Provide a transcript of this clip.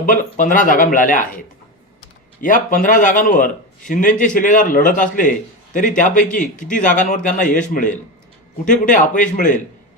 तब्बल 15 जागा मिळाल्या आहेत. या 15 जागांवर शिंदेचे शिलेदार लढत असले तरी त्यापैकी किती जागांवर त्यांना यश मिळेल, कुठे कुठे अपयश मिळेल?